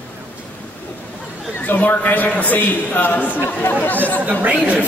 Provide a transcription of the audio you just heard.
So Mark, as you can see, the range of